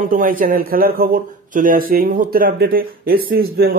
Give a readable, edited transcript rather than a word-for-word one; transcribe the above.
To my channel খেলার খবর। চলে আসি এই মুহূর্তের আপডেটে। SC east Bengal.